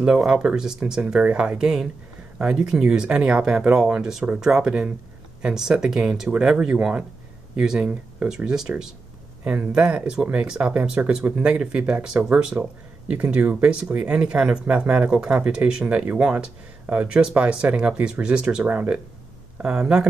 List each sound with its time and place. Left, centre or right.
0.0 s speech: centre
9.4 s speech: centre